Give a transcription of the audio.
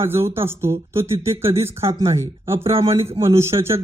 वाजवत असतो तो तिथे कधीच खात नाही. अप्रामाणिक मनुष्याच्या.